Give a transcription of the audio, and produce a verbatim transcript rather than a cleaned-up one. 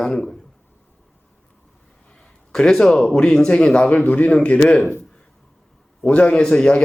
거예요. 그래서 우리 인생의 낙을 누리는 길은 오 장에서 이야기.